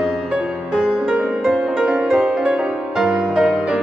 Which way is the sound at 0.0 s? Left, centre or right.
Centre.